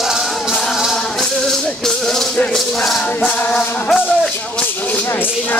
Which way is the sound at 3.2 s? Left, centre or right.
Centre.